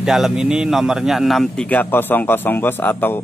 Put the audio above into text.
Dalam ini nomornya 6300 bos, atau